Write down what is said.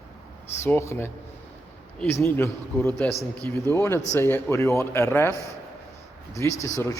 Сохне. І знімлю коротесенький відеогляд. Це є Orion RF 244.